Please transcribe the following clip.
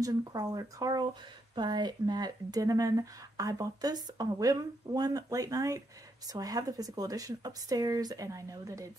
Dungeon Crawler Carl by Matt Dinniman. I bought this on a whim one late night, so I have the physical edition upstairs, and I know that it's